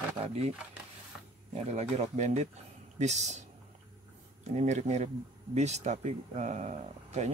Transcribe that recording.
Tadi ini ada lagi Road Bandit Beast. Ini mirip-mirip Beast tapi kayaknya.